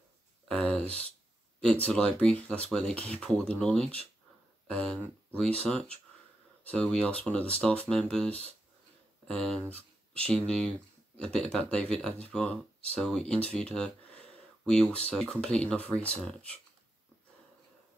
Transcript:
As it's a library, that's where they keep all the knowledge and research. So we asked one of the staff members, and she knew a bit about David Attenborough, so we interviewed her. We also complete enough research.